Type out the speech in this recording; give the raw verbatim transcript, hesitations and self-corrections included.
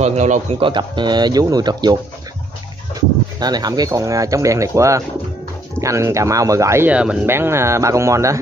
Hơn lâu lâu cũng có cặp vú nuôi trọt ruột. Đó này hỏng cái con trống đen này của anh Cà Mau mà gửi mình bán ba con mon đó.